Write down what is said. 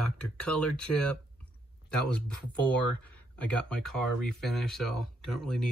Dr. Colorchip. That was before I got my car refinished, so don't really need